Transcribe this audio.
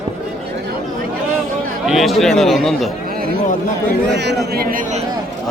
ಇವು ಎಷ್ಟು ರೀ ಅಣ್ಣಾರ ಒಂದೊಂದು?